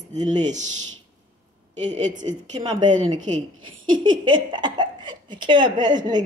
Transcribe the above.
Delish. It came out better than the cake. It came out better than the